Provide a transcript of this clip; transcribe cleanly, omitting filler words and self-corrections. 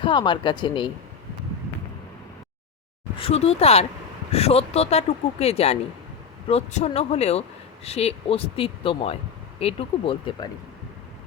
আমার কাছে নেই। শুধু তার সত্যতাটুকুকে জানি। প্রচ্ছন্ন হলেও সে অস্তিত্বময়, এটুকু বলতে পারি।